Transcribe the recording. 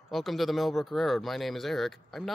Welcome to the Millbrook Railroad. My name is Eric. I'm not.